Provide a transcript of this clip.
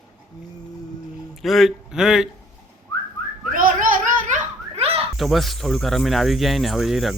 હે હે. Row row row row row. તો બસ થોડુંક રમીને આવી ગયા ને હવે એ.